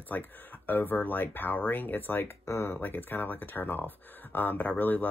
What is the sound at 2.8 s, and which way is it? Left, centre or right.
Speech, left.